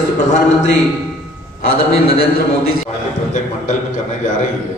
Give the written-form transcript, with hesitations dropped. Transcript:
प्रधानमंत्री आदरणीय नरेंद्र मोदी जी प्रत्येक मंडल में करने जा रही है।